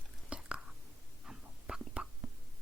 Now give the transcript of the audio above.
제가 한번 빡빡.